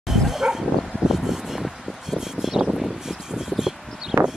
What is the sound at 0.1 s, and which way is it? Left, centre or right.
Bow-wow, centre.